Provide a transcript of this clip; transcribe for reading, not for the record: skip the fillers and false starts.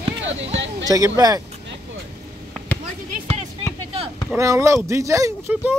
Take it back. Marcus, they said a screen pick up. Go down low, DJ. What you doing?